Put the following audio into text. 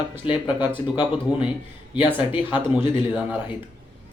कसल्याही प्रकारची दुखापत होऊ नये यासाठी हातमोजे दिले जाणार आहेत.